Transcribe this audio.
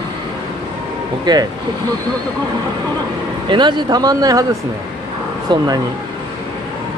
OK。エナジーたまんないはずですね、そんなに。